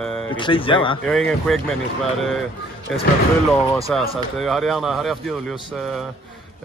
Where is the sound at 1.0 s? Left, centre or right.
Centre.